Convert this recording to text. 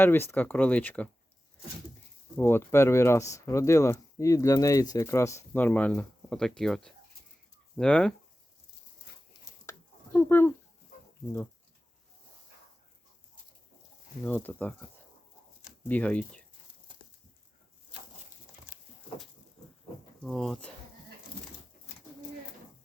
Первістка кроличка. От, перший раз родила. І для неї це якраз нормально. Отакі от. Да? Пим-пим. Ну. Ну, от так от. Бігають. От.